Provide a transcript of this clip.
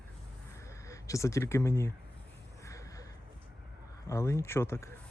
Чи це тільки мені? Але нічого так.